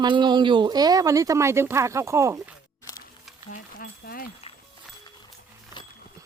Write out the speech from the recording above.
มันงงอยู่ เอ๊ะวันนี้ทำไมถึงพาเข้าคอก ไปไปไป